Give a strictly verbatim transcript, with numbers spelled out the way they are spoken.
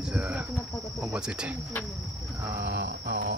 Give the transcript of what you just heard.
Uh, what was it? Uh, uh,